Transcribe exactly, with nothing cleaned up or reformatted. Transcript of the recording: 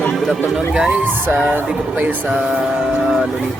Good afternoon, guys. Uh, dito po tayo sa Luneta.